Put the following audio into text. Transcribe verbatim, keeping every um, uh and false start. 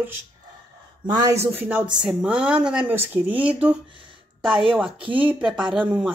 Mais um final de semana, né, meus queridos? Tá eu aqui preparando uma